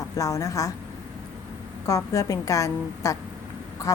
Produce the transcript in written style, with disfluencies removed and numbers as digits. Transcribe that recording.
เรานะคะ ก็เพื่อเป็นการตัดความ